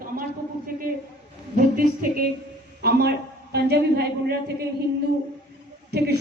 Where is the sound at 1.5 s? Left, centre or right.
Right.